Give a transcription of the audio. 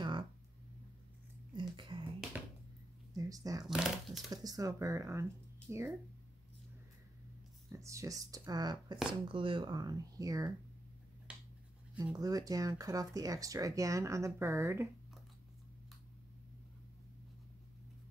Off. Okay, there's that one. Let's put this little bird on here. Let's just put some glue on here and glue it down, cut off the extra again on the bird.